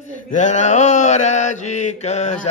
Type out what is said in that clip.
Era hora de canja.